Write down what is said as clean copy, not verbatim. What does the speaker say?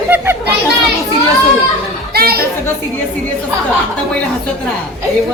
आताच नको सिरियस हो, नंतर सगळं सिरियस सिरियस असतं. आता पहिले हसत राहा.